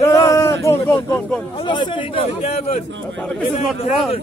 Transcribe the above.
Yeah, go on, go on, go on, go on. This is not Quran.